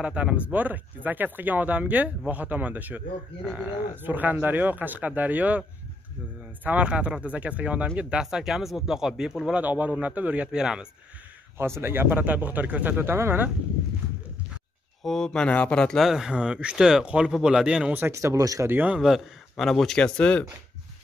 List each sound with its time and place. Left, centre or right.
0.0 s speech: centre
6.6 s speech: right
8.2 s speech: centre
9.5 s speech: right
10.5 s speech: centre
11.8 s speech: right
13.0 s speech: right
15.0 s speech: centre
15.4 s speech: left
16.0 s speech: centre
18.1 s speech: right
18.7 s speech: right
18.9 s a man's voice: centre
20.2 s speech: centre